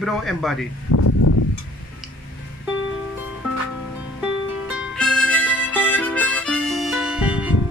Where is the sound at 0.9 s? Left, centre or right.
Left.